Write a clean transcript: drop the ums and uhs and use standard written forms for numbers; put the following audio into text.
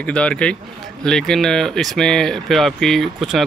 ठेकेदार का ही, लेकिन इसमें फिर आपकी कुछ ना।